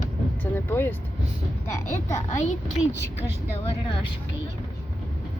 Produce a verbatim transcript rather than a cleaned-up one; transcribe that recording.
Це не поїзд? Да, это электричка с дорожкой.